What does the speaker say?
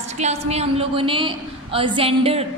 Last class में हम लोगों ने जेंडर।